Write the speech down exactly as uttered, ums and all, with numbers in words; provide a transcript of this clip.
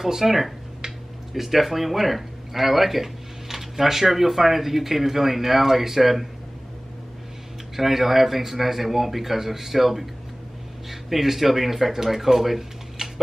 Center is definitely a winner. I like it. Not sure if you'll find it at the U K Pavilion now. Like I said, sometimes they'll have things, sometimes they won't because of still things are still being affected by COVID.